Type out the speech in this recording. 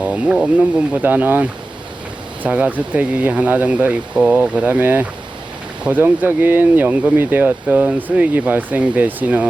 너무 없는 분보다는 자가주택이 하나 정도 있고, 그 다음에 고정적인 연금이 되었던 수익이 발생되시는.